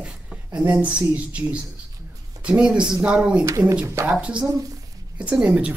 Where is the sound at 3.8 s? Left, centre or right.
Right.